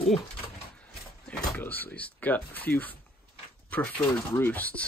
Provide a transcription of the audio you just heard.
Ooh, there he goes. So he's got a few preferred roosts.